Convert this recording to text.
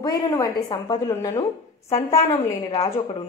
కుబేరుని వంటి సంపదలున్నను సంతానం లేని రాజు ఒకడు.